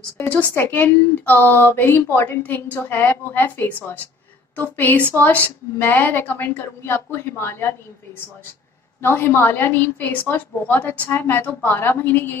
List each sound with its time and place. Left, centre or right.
0.2 s a woman's voice: centre
9.0 s a woman's voice: left